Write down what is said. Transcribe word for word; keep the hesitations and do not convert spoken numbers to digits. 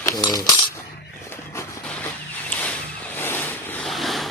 Hmm.